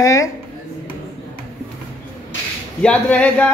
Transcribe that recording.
है, याद रहेगा।